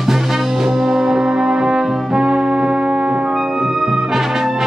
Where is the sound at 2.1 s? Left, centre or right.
Centre.